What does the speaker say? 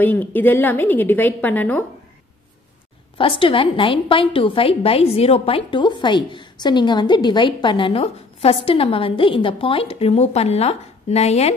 இது எல்லாமே நீங்கள் டிவைட் பண்ணணும். First one 9.25 by 0.25. So நீங்கள் வந்து டிவைட் பண்ணணும். ஃபஸ்ட்டு நம்ம வந்து இந்த பாயிண்ட் ரிமூவ் பண்ணலாம். 9.